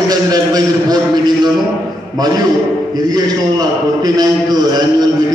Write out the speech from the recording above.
Agriculture advisory board మీటింగ్లోను మరియు irrigation వల్ల 29th annual meeting.